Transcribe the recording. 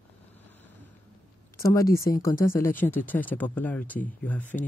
Somebody is saying contest election to test your popularity. You have finished.